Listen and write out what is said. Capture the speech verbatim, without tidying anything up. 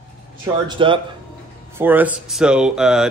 Charged up for us. So uh,